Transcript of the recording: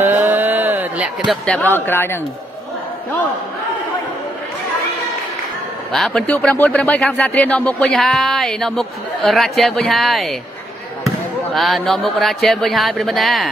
លាក់ក្តឹបតែម្ដងក្រោយហ្នឹង។ បាទ ពិន្ទុ9-8 ខាងផ្សារត្រៀមនាំមុខវិញហើយ នាំមុខរ៉ាជែមវិញហើយ។ បាទ នាំមុខរ៉ាជែមវិញហើយប្រិមត្តណា។